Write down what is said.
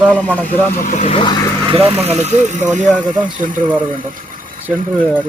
ஏராளமான கிராமங்களுக்கு இந்த வழியாக தான் சென்று வர வேண்டும். சென்று.